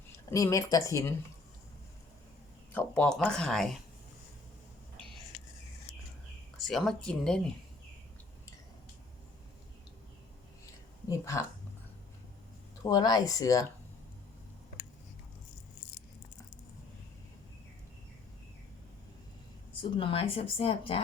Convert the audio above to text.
นี่เม็ดกระถิน เขาปอกมาขาย สิเอามากินได้นี่ นี่ผัก ถั่วลายเสือ ซุปหน่อไม้แซ่บๆ จ้า